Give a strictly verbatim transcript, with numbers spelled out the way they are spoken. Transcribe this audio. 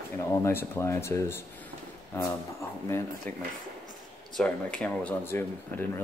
You know, all nice appliances. Um, oh man, I think my, sorry, my camera was on zoom. I didn't really.